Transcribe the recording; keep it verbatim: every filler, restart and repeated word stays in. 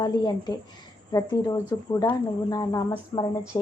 అంటే ప్రతిరోజు కూడా నువ్వు నా నామస్మరణ చేయి.